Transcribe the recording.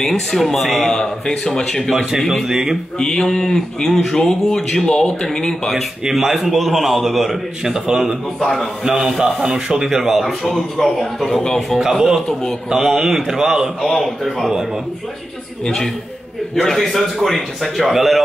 Vence uma Champions League e um jogo de LoL termina em empate. E mais um gol do Ronaldo agora. Tinha tá falando? Não tá, não. Não, não tá. Tá no show do intervalo. Tá no show do Galvão. O Galvão. Acabou? Toboco. Tá 1-1 intervalo? Tá 1-1 intervalo. Boa, boa. Entendi. E hoje tem Santos e Corinthians, 7 horas. Galera,